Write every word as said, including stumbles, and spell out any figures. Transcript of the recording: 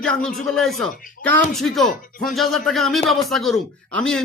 আঙুল চুপে লাইছ? কাম শিখো, পঞ্চাশ হাজার টাকা আমি ব্যবস্থা করুম আমি।